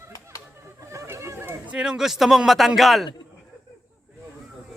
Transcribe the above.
Sinong gusto mong matanggal?